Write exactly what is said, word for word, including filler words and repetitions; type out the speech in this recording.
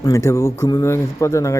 대부분 그 문맥에서 빠져나가.